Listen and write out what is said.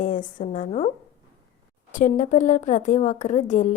వేస్తున్నాను. చిన్నపిల్లలు ప్రతి ఒక్కరు జెల్లీ.